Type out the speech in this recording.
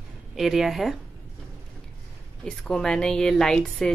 Area है। इसको मैंने ये लाइट से